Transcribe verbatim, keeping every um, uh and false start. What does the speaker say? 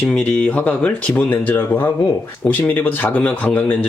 밀리미터 화각을 기본 렌즈라고 하고 오십 밀리미터보다 작으면 광각 렌즈.